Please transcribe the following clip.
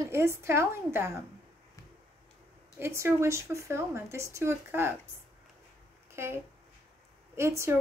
Is telling them. It's your wish fulfillment. This Two of Cups. Okay? It's your